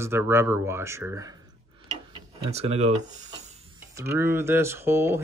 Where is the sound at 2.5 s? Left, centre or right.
Right.